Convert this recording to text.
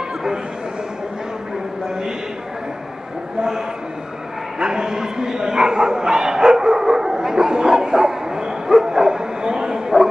Et bien sûr, ça c'est le premier numéro de l'année. Donc là, l'agilité est basée sur la confiance, hein, la cohérence entre